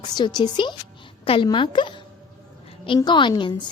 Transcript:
Next వచ్చేసి కల్మాక్ ఇంకా onions.